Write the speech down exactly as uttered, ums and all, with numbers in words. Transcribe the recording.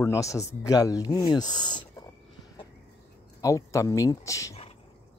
Por nossas galinhas altamente.